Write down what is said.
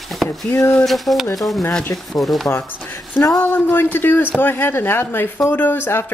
Like a beautiful little magic photo box. So now all I'm going to do is go ahead and add my photos after.